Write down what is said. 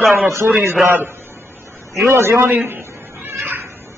Ono curi niz bradu. I ulazi oni.